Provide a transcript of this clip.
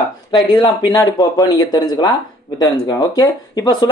Right, இதெல்லாம் பின்னாடி போப்போ நீங்கள் தெரிஞ்சுக்கலாம், ஓகே. இப்போ.